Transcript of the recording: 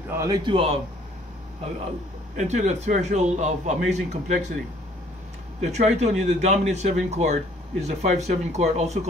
I like to enter the threshold of amazing complexity. The tritone in the dominant 7 chord is the 5-7 chord, also